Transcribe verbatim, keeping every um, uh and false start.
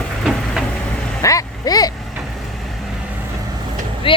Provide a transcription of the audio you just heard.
แม็กพี่